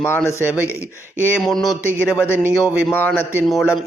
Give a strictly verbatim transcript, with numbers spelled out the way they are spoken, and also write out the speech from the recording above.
விமான சேவையை ஏ முன்னூற்றி இருபது நியோ விமானத்தின் மூலம்.